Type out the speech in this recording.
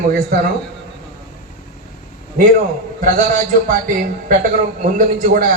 ముగిస్తాను. నేను ప్రజారాజ్యం పార్టీ పెట్టక ముందు నుంచి కూడా.